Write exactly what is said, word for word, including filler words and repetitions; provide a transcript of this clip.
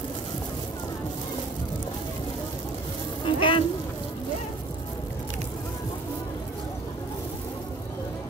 Makan.